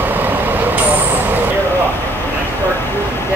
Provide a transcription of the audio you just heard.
Air up, and I start pushing.